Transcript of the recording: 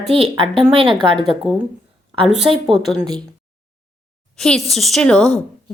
ప్రతి అడ్డమైన గాడిదకు అలుసైపోతుంది. ఈ సృష్టిలో.